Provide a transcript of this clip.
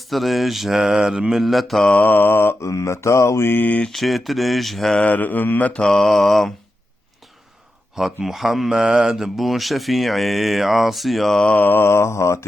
Her milleta, ümmetavi çetiriş her ümmeta. Hat Muhammed bu şefii asiya, hat.